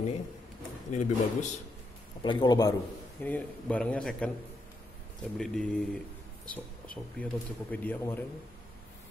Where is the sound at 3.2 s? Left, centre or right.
Centre.